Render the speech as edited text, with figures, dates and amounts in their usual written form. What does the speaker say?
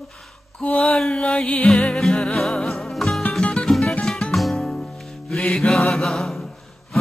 Cual la hiedra ligada.